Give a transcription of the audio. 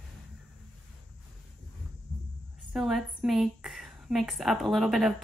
So let's mix up a little bit of